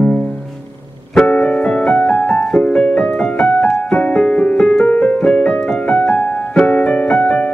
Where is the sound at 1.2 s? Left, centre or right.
Left.